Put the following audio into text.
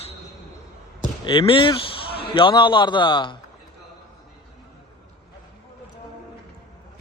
Emir yan ağlarda.